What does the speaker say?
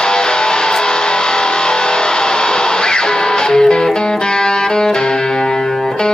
(no speech)